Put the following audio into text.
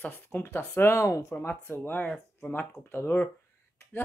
Computação, formato celular, formato computador. Já.